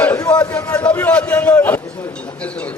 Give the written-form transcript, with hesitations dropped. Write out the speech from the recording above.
അഭിവാദ്യങ്ങൾ, അഭിവാദ്യങ്ങൾ.